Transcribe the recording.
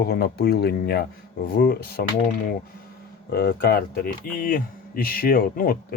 Напилення в самому картері. І ще от, ну, от.